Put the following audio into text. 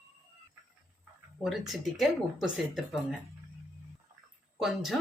ஒரு சிட்டிக்கை உப்பு சேர்த்துப்போங்க. கொஞ்சம்.